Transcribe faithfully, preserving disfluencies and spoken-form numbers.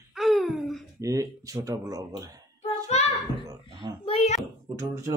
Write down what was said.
ये छोटा ब्लॉगर है, छोटा ब्लॉगर। हाँ उठो उठो चलो।